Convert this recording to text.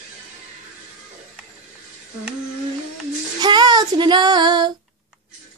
Hell to the no!